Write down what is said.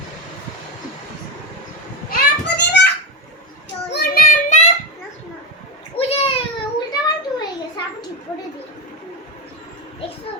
এ আপু দিবা ও না না, ওই যে উল্টা পাল্টা হয়ে গেছে, আপু ঠিক করে দিই। দেখছো?